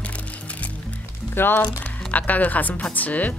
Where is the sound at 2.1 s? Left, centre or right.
Left.